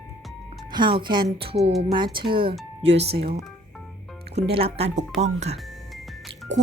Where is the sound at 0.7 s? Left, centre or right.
Centre.